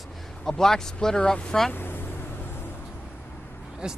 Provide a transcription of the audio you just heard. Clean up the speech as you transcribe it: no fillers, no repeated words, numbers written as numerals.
A black splitter up front. And